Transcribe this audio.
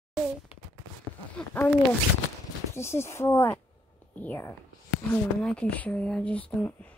Yes, this is for, yeah. Hold on, I can show you. I just don't.